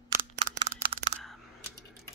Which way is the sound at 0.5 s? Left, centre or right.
Right.